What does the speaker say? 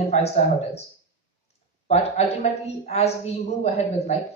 and 5-star hotels. But ultimately, as we move ahead with life,